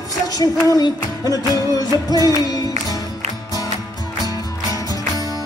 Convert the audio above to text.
Obsession, honey, and I do as I please.